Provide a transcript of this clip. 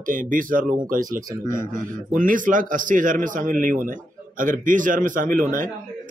हैं, 20,000 लोगों का ही सिलेक्शन होता है। 19,80,000 में शामिल नहीं होना है। अगर 20,000 में शामिल होना है।